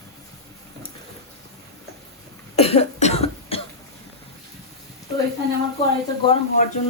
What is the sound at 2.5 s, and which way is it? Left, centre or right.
Cough, left.